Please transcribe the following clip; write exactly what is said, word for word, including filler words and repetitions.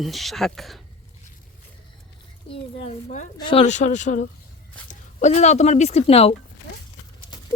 শাক। সরো সরো সরো, ওই যে দাও তোমার বিস্কুট নাও।